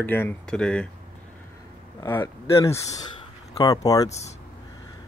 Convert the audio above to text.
Again today at Dennis Car Parts.